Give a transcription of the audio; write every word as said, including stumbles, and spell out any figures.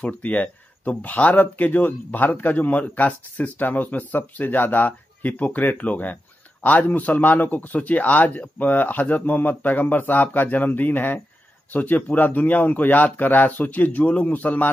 फूटती है। तो भारत के जो भारत का जो कास्ट सिस्टम है उसमें सबसे ज्यादा हिपोक्रेट लोग हैं। आज मुसलमानों को सोचिए, आज हजरत मोहम्मद पैगंबर साहब का जन्मदिन है, सोचिए पूरा दुनिया उनको याद कर रहा है। सोचिए जो लोग मुसलमान।